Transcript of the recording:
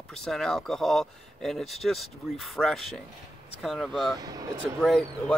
Percent alcohol, and it's just refreshing. It's kind of a, it's a great, what